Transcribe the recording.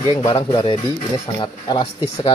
Geng, barang sudah ready. Ini sangat elastis sekali.